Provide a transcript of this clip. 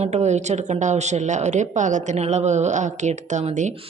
അങ്ങോട്ട് വേവിച്ചെടുക്കേണ്ട ആവശ്യമില്ല. ഒരു പാകത്തിനുള്ള വേവ് ആക്കിയെടുത്താൽ മതി.